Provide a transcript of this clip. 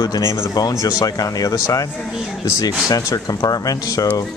The name of the bone, just like on the other side. This is the extensor compartment, so.